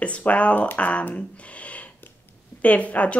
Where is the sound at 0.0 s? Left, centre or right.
Left.